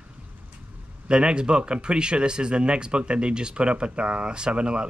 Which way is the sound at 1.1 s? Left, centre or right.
Right.